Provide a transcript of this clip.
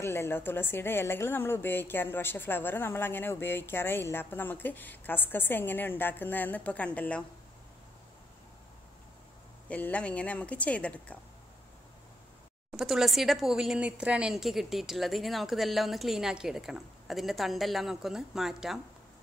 ഇല്ലല്ലോ. തുളസിയുടെ ഇലകൾ നമ്മൾ ഉപയോഗിക്കാറുണ്ട്, പക്ഷേ ഫ്ലവർ നമ്മളങ്ങനെ ഉപയോഗിക്കാറേ ഇല്ല. അപ്പോൾ നമുക്ക് കസ്കസ് എങ്ങനെ ഉണ്ടാക്കുന്നതെന്ന് ഇപ്പോൾ കണ്ടല്ലോ. എല്ലാം ഇങ്ങനെ നമുക്ക് ചെയ്തെടുക്കാം. അപ്പോൾ തുളസിയുടെ പൂവിൽ നിന്ന് ഇത്രയാണ് എനിക്ക് കിട്ടിയിട്ടുള്ളത്. ഇനി നമുക്കിതെല്ലാം ഒന്ന് ക്ലീനാക്കി എടുക്കണം. അതിന്റെ തണ്ടെല്ലാം നമുക്കൊന്ന് മാറ്റാം.